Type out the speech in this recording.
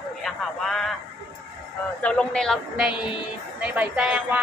มุยอะค่ะว่า จะลงในใบแจ้งว่า